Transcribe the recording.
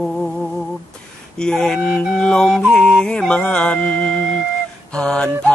เย็นลมเหมัน ผ่าน